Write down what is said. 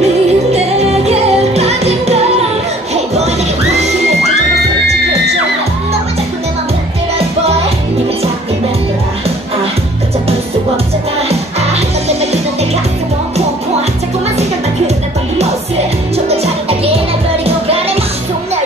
내게 빠진 걸. Hey boy, 내게 확신해. 정말 솔직해져. 너 왜 자꾸 내 맘 흔들어 boy. 네가 자꾸 맴돌아. 아, 걷잡을 수 없잖아. 아, 너 때문에 그냥 내 가슴 콩콩. 자꾸만 생각나 그날 밤 네 모습. 좀 더 잔인하게 날 버리고 가래. 맘속 날.